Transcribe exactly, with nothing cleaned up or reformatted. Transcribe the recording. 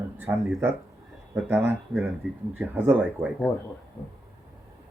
छान लिहितात, तर त्यांना विनंती, तुमची हजल ऐकू ऐका. होय होय.